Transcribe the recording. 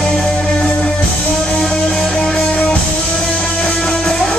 (no speech)